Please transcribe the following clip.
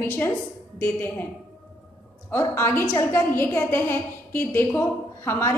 Permissions देते हैं और आगे चलकर ये कहते हैं कि देखो, हमारे।